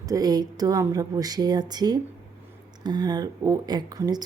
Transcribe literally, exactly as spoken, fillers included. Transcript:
তো এই তো আমরা বসে আছি, আর ও এক্ষুনি।